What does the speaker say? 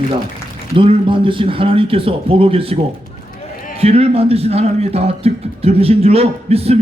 눈을 만드신 하나님께서 보고 계시고 귀를 만드신 하나님이 다 들으신 줄로 믿습니다.